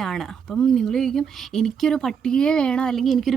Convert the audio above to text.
അപ്പം നിങ്ങൾ ചോദിക്കും, എനിക്കൊരു പട്ടിയെ വേണം അല്ലെങ്കിൽ എനിക്കൊരു